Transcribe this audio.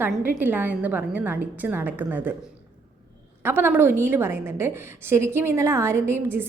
കണ്ടിട്ടില്ല എന്ന് പറഞ്ഞ് നടിച്ച് നടക്കുന്നത്. അപ്പോൾ നമ്മുടെ ഒനിയിൽ പറയുന്നുണ്ട്, ശരിക്കും ഇന്നലെ ആര്യന്റെയും.